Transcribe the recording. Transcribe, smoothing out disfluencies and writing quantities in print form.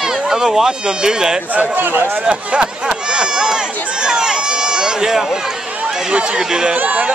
I've been watching them do that. Yeah. You wish you could do that.